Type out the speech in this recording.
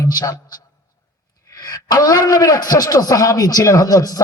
ইনশাআল্লাহ। আল্লাহর নবীর এক শ্রেষ্ঠ সাহাবী ছিলেন হযরত।